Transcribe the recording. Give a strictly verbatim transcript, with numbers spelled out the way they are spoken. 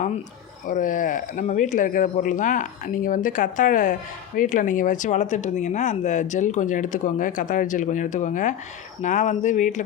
ஒரு நம்ம வீட்டில் இருக்கிற பொருள் தான். நீங்கள் வந்து கத்தாழை வீட்டில் நீங்கள் வச்சு வளர்த்துட்டு இருந்தீங்கன்னா அந்த ஜெல் கொஞ்சம் எடுத்துக்கோங்க, கத்தாழை ஜெல் கொஞ்சம் எடுத்துக்கோங்க. நான் வந்து வீட்டில்.